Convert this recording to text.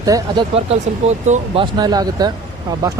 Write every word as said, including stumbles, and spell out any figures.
ಆಜಾದ್ ಪಾರ್ಕಲ್ಲಿ ಸ್ವಲ್ಪ ಹೊತ್ತು ಭಾಷಣ ಎಲ್ಲ ಆಗುತ್ತೆ. ಆ ಭಾಷಣ.